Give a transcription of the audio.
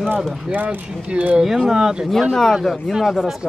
Надо. Мячики. Не надо, не надо, не надо рассказывать.